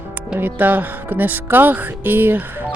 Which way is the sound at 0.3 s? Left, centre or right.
Right.